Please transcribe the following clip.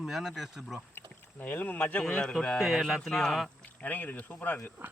உண்மையான taste bro. இந்த எலும்பு மஜ்ஜக்குள்ள இருக்கிற தொட்டு எல்லாத்துலயும். இறங்கி இருக்கு, சூப்பராக இருக்கு.